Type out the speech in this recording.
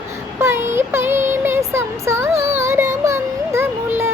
పై పైనే సంసార బంధముల.